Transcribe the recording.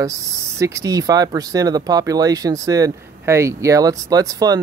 65% of the population said, hey, yeah, let's fund